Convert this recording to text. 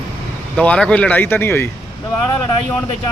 دوبارہ کوئی لڑائی تاں نہیں ہوئی؟ دوبارہ لڑائی ہون دے۔